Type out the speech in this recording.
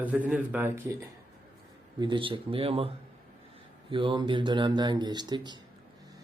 Özlediniz belki video çekmeyi ama yoğun bir dönemden geçtik.